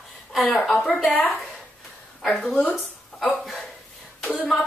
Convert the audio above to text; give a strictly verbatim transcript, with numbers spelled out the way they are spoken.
And our upper back, our glutes, oh, losing my